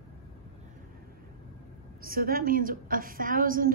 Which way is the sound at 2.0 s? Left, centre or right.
Right.